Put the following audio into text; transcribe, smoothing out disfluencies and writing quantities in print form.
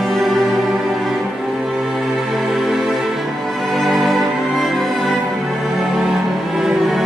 (no speech)